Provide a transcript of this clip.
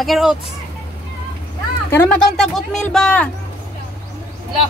Quaker Oats. Kana magkauntag oatmeal ba?